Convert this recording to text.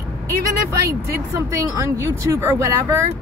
Even if I did something on YouTube or whatever,